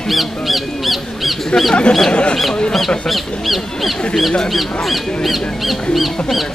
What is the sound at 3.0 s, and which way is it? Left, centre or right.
Honk, centre.